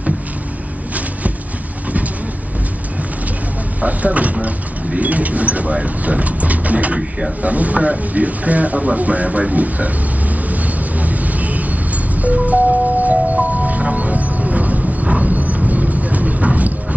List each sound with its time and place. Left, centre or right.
3.8 s speech: right
10.5 s vehicle: right
12.2 s music: right
15.0 s vehicle: right